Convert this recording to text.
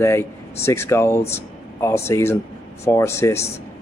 Day, 6 goals all season, 4 assists.